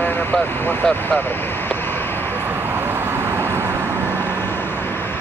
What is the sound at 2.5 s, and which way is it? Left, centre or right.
Vehicle, right.